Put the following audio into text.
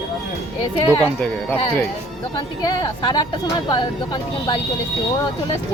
এসে দোকান থেকে রাত্রেই? হ্যাঁ, দোকান থেকে 8:30টার সময় দোকান থেকে আমি বাড়ি চলে এসেছি। ও চলে এসছে।